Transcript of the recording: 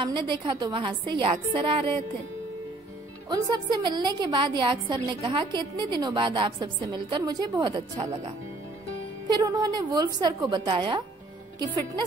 सामने देखा तो वहां से याक सर आ रहे थे। उन सबसे मिलने के बाद याक सर ने कहा कि इतने दिनों बाद आप सबसे मिलकर मुझे बहुत अच्छा लगा। फिर उन्होंने वुल्फ सर को बताया कि फिटनेस।